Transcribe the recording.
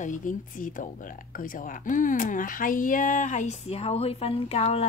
就已經知道噶啦。佢就話：嗯，係啊，係時候去瞓覺啦。